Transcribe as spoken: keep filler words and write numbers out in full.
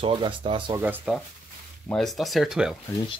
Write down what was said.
Só gastar, só gastar. Mas tá certo ela. A gente